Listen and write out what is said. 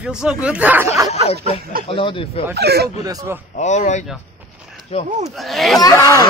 Feel so good. Okay. How do you feel? I feel so good as well. All right. Yeah. Sure.